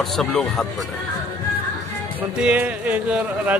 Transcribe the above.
सब लोग हाथ बढ़ाए। मंत्री एक।